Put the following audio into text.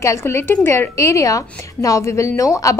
Calculating their area. Now we will know about